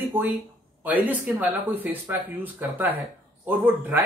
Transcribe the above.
कोई oily skin वाला कोई face pack use करता है और वो ड्राई